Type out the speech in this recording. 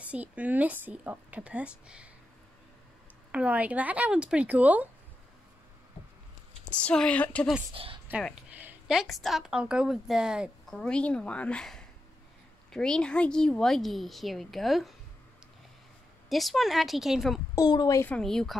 See Missy Octopus. I like that. That one's pretty cool. Sorry, Octopus. Alright. Next up, I'll go with the green one. Green Huggy Wuggie. Here we go. This one actually came from all the way from UK.